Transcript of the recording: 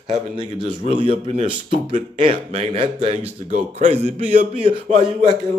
Have a nigga just really up in there, stupid amp, man. That thing used to go crazy. Be a, why you acting